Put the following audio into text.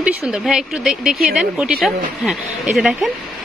খুবই সুন্দর ভাই, একটু দেখিয়ে দেন কোটিটা। হ্যাঁ, এই যে দেখেন।